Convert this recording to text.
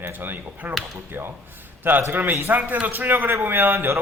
그냥 저는 이거 8로 바꿀게요. 자, 그러면 이 상태에서 출력을 해보면 여러분.